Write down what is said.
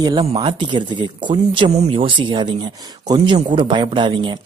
எல்லாம் மாத்திக்கிறதுக்கு கொஞ்சமும் யோசிக்காதீங்க, கொஞ்சம் கூட பயப்படாதீங்க.